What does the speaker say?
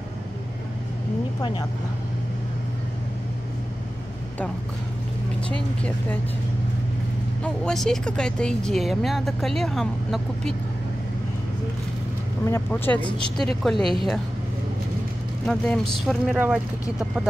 Непонятно. Так, тут печеньки опять. Ну, у вас есть какая-то идея? Мне надо коллегам накупить. У меня получается 4 коллеги. Надо им сформировать какие-то подарки.